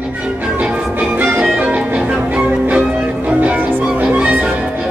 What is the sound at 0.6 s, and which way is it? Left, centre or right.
Music, right.